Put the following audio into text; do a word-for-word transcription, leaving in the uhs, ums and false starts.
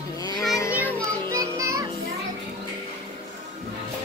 Can you open this?